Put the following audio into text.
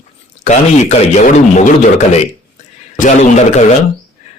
కానీ ఇక్కడ ఎవడు మొగుడు దొరకలే. నిజాలు ఉండరు కదా.